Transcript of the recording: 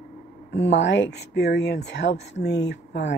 My experience helps me find.